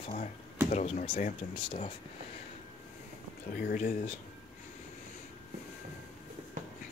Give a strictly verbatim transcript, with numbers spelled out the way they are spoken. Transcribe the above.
Fine. I thought it was Northampton stuff. So here it is.